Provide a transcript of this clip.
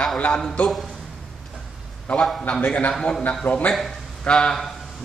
Olan tup. Kawat nam dek anak mon, anak promet ka.